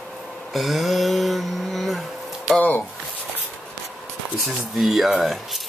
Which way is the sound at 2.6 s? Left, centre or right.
Left.